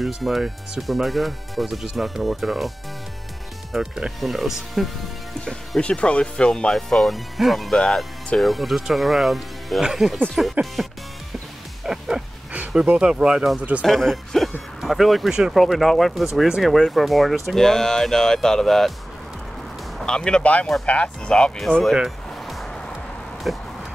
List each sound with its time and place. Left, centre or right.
0.0 s speech: centre
3.7 s speech: centre
5.8 s speech: left
6.7 s speech: centre
7.7 s speech: centre
8.4 s speech: centre
11.8 s music: centre
12.9 s speech: centre
13.6 s speech: right
13.8 s speech: centre
16.3 s speech: centre
20.0 s speech: centre
23.5 s speech: centre